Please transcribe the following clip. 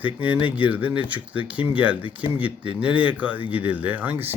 Tekneye ne girdi, ne çıktı, kim geldi, kim gitti, nereye gidildi, hangisi.